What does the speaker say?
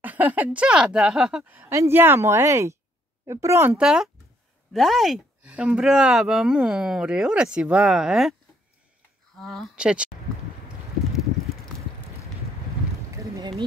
Giada, andiamo, ehi. È pronta? Dai, brava amore, ora si va, eh? Cari miei amici.